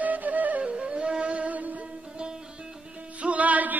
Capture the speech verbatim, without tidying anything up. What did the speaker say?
Sular.